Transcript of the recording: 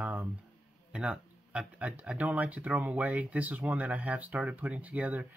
And I don't like to throw them away. This is one that I have started putting together.